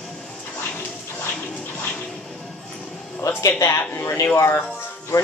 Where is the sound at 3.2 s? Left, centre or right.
Left.